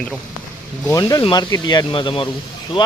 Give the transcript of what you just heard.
મિત્રો, ગોંડલ માર્કેટ યાર્ડમાં તમારું.